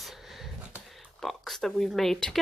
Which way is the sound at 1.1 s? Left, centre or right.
Centre.